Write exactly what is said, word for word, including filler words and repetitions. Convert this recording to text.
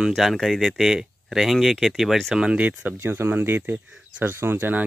हम जानकारी देते रहेंगे खेती बाड़ी संबंधित, सब्जियों संबंधित, सरसों, चना।